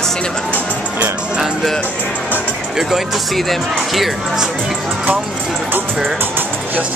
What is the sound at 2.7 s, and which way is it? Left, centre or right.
Speech, centre.